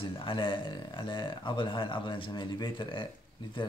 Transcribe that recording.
على عضلة، هاي العضلة نسميها levator.